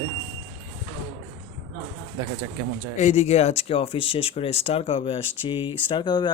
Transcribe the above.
দেখা যাক কেমন যায়। এইদিকে আজকে অফিস শেষ করে স্টার কাবাবে আসছি। স্টার কাবাবে।